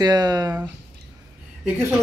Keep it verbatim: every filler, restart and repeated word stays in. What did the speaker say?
Sea... Es que eso.